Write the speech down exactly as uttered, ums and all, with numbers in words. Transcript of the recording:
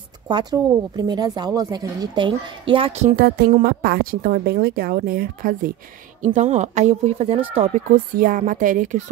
Quatro primeiras aulas, né, que a gente tem, e a quinta tem uma parte, então é bem legal, né, fazer. Então, ó, aí eu fui fazendo os tópicos e a matéria que eu estou.